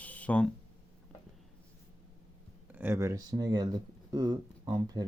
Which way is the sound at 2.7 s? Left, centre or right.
Centre.